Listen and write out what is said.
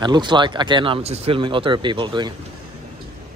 And looks like, again, I'm just filming other people doing.